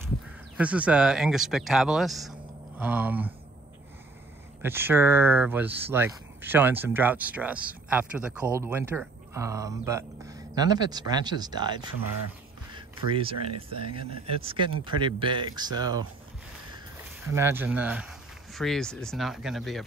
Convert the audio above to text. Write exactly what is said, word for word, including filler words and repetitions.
This is a Inga spectabilis. Um, it sure was like showing some drought stress after the cold winter, um, but none of its branches died from our freeze or anything, and it's getting pretty big, so I imagine the freeze is not gonna be a